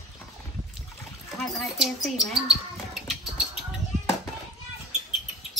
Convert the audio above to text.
ហើយទាស៊ីមែន?